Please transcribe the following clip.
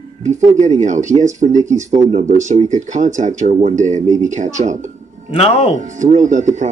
Before getting out, he asked for Nikki's phone number so he could contact her one day and maybe catch up. No. Thrilled at the